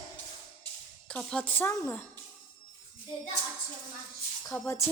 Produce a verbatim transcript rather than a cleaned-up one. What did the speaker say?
Kapatsam mı? Dede açılmaz. Kapatayım.